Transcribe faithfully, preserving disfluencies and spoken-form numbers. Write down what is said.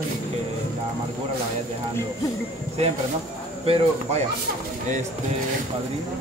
Y que la amargura la vayas dejando siempre, ¿no? Pero vaya, este, el padrino.